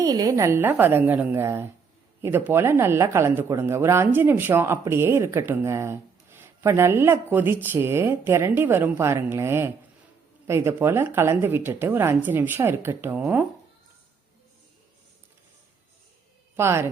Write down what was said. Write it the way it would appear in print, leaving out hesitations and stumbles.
எண்ணெயிலே நல்லா வதங்கணுங்க. இதை போல் நல்லா கலந்து கொடுங்க. ஒரு 5 நிமிஷம் அப்படியே இருக்கட்டுங்க. இப்போ நல்லா கொதிச்சு திரண்டி வரும் பாருங்களேன். இப்போ இதை போல் கலந்து விட்டுட்டு ஒரு 5 நிமிஷம் இருக்கட்டும். பாருங்க.